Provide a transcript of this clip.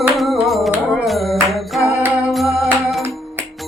ओळखावा.